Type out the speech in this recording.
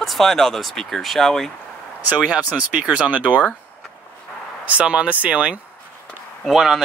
Let's find all those speakers, shall we? So we have some speakers on the door, some on the ceiling, one on the